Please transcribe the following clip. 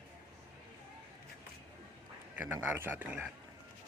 Gandang araw sa ating lahat.